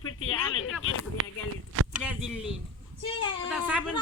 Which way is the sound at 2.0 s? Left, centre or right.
Centre.